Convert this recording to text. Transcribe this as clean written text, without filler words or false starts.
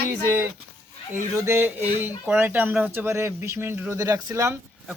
যে এই রোদে এই কড়াইটা আমরা হচ্ছে পারে 20 মিনিট রোদে রাখছিলাম।